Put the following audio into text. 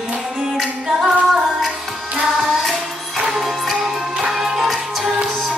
해내는 걸. 너를 살금살금 내게.